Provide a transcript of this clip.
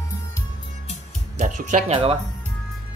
Đẹp xuất sắc nha các bác.